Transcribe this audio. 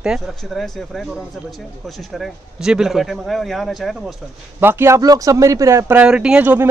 हैं। सुरक्षित रहें, सेफ रहें, कोरोना से बचें, कोशिश करें घर जी बिल्कुल। बैठे मंगाएं और यहाँ आना चाहें तो मोस्ट welcome. बाकी आप लोग सब मेरी प्रायोरिटी है, जो भी।